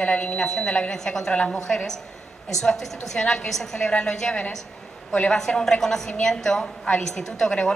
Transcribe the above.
De la eliminación de la violencia contra las mujeres, en su acto institucional que hoy se celebra en Los Yébenes, pues le va a hacer un reconocimiento al Instituto Gregorio.